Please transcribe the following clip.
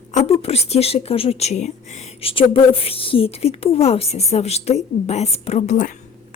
Або, простіше кажучи, щоб вхід відбувався завжди без проблем.